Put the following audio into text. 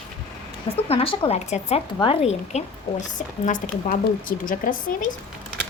Наступна наша колекція — це тваринки. Ось у нас такий bubble tea дуже красивий.